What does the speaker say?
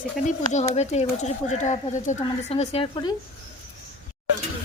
সেখানেই পুজো হবে। তো এবছরের পুজোটা আপাতত তোমাদের সঙ্গে শেয়ার করি।